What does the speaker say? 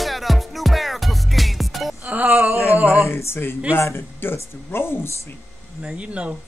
Setups, numerical schemes. Oh, That man say he riding a dusty road seat. Now you know.